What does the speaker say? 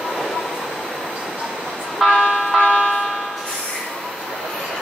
(no speech)